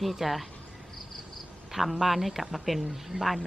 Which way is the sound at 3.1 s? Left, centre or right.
Right.